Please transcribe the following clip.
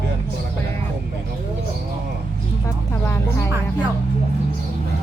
เดือนกรกฎาคมนี่เนาะปูเนาะ รัฐบาลไทยนะคะ